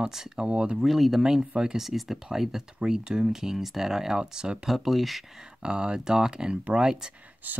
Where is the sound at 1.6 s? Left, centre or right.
Centre.